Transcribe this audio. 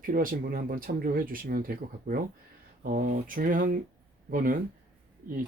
필요하신 분은 한번 참조해 주시면 될 것 같고요. 중요한 거는 이